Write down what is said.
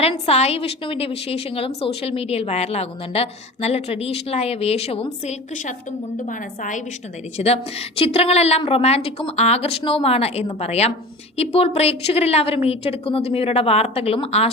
വരൻ സായി വിഷ്ണുവിന്റെ വിശേഷങ്ങളും സോഷ്യൽ മീഡിയയിൽ വൈറലാകുന്നുണ്ട്. നല്ല ട്രഡീഷണലായ വേഷവും സിൽക്ക് ഷർട്ടും മുണ്ടുമാണ് സായി വിഷ്ണു ധരിച്ചത്. ചിത്രങ്ങളെല്ലാം റൊമാൻറ്റിക്കും ആകർഷണവുമാണ് എന്ന് പറയാം. ഇപ്പോൾ പ്രേക്ഷകരെല്ലാവരും ഏറ്റെടുക്കുന്നതും ഇവരുടെ വാർത്തകളും.